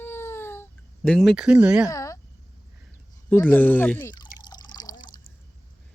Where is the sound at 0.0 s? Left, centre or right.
Centre.